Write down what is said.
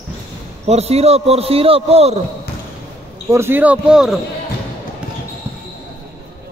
4-0, 4-0, 4. 4-0, 4.